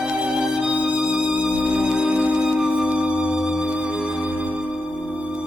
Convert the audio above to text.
(no speech)